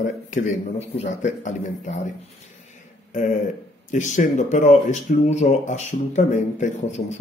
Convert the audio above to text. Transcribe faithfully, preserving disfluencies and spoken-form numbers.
che vendono, scusate, alimentari. Eh, essendo però escluso assolutamente il consumo.